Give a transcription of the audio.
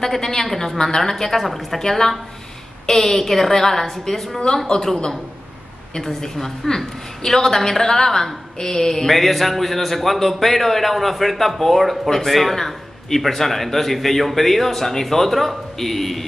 Que tenían, que nos mandaron aquí a casa porque está aquí al lado, que te regalan, si pides un udon, otro udon. Y entonces dijimos, Y luego también regalaban medio sándwich de no sé cuánto, pero era una oferta por pedido. Y persona. Entonces hice yo un pedido, San hizo otro y...